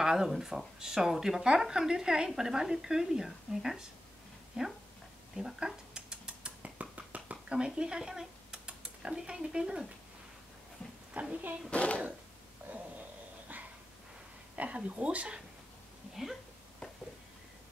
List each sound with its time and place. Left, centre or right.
0.0 s speech: centre
5.3 s cutlery: centre
6.6 s a sound: right
11.2 s a woman's voice: right
11.7 s speech: left
12.6 s a sound: right
14.5 s a woman's voice: right